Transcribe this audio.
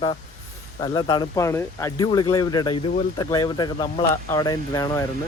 നല്ല തണുപ്പാണ്, അടിപൊളി ക്ലൈമറ്റ് കേട്ടോ. ഇതുപോലത്തെ ക്ലൈമറ്റൊക്കെ നമ്മൾ അവിടെ വേണമായിരുന്നു.